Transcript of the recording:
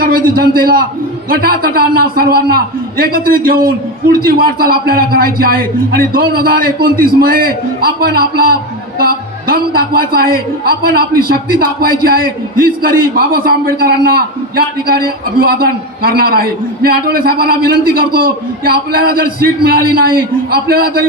सर्व जनतेला, गटातटांना, सर्वांना एकत्रित घेऊन पुढची वाटचाल आपल्याला करायची आहे आणि 2029 मध्ये आपण आपला दम दाखवायचा आहे, आपण आपली शक्ती दाखवायची आहे. हीच करी बाबासाहेब आंबेडकरांना या ठिकाणी अभिवादन करणार आहे. मी आठवले साहेबांना विनंती करतो की आपल्याला जर सीट मिळाली नाही, आपल्याला जरी